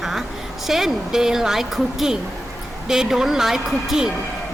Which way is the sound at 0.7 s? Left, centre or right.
Centre.